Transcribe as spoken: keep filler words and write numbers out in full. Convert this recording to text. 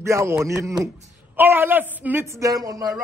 Gbé àwọn nínú. All right, let's meet them on my right.